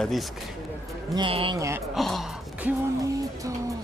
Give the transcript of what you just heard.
Disque. Ña, ña. ¡Oh, qué bonito!